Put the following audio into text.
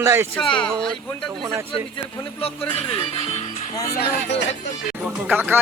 এসছে, শোভন আছে। নিজের ফোনে ব্লক করে দেবে। কাকা।